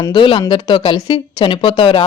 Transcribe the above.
బంధువులందరితో కలిసి చనిపోతావురా.